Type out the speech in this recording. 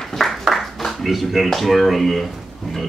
Mr. Kevin Sawyer on the